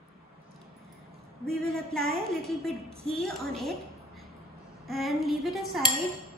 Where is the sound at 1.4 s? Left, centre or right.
Centre.